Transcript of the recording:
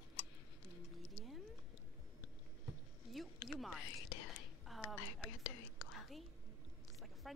Comedian? You mind? How are you doing? I hope you're doing well. Paris? Just like a French.